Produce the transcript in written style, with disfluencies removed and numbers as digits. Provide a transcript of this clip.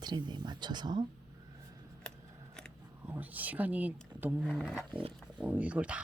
트렌드에 맞춰서. 시간이 너무 이걸 다.